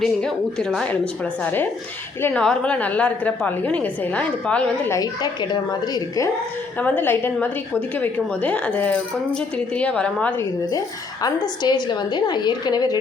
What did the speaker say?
நீங்கள் ஊற்றிடலாம் எலுமிச்சை பழ சாறு. இல்லை நார்மலாக நல்லா இருக்கிற பால்லையும் நீங்கள் செய்யலாம். இந்த பால் வந்து லைட்டாக கெடுற மாதிரி இருக்குது. நான் வந்து லைட்டாக இந்த மாதிரி கொதிக்க வைக்கும்போது அதை கொஞ்சம் திரி திரியாக வர மாதிரி இருந்தது. அந்த ஸ்டேஜில் வந்து நான் ஏற்கனவே